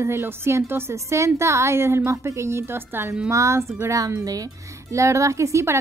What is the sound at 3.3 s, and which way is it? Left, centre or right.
Speech, right.